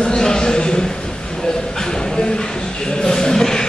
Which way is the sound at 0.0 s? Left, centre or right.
Centre.